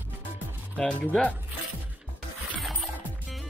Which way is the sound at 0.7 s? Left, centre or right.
Centre.